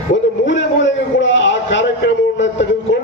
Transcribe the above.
ಒಂದು ಮೂಲೆ ಮೂಲೆಗೂ ಕೂಡ ಆ ಕಾರ್ಯಕ್ರಮವನ್ನು ತೆಗೆದುಕೊಂಡು.